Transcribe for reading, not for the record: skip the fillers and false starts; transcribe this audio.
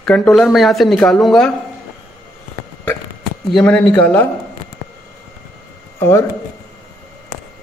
Controller मैं यहाँ से निकालूंगा, ये मैंने निकाला और।